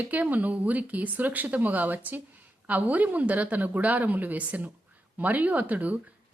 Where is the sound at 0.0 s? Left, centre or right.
Right.